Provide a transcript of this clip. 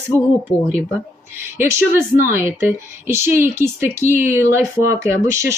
Свого погріба. Якщо ви знаєте іще якісь такі лайфхаки або ще.